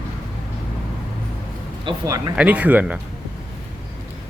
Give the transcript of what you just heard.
เอาฟอร์ดไหม อันนี้เขื่อนเหรอ?